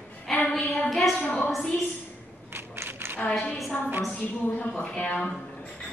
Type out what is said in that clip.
And we have guests from overseas. Actually, some from Cebu, some from KL.